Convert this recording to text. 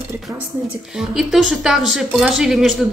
Прекрасный декор. И тоже также положили между